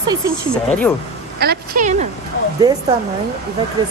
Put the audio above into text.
6 centímetros. Sério? Ela é pequena. Desse tamanho e vai crescer.